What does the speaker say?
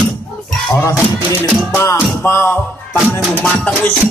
Ora usah mikirin omah, omah tangane mung mateng wis.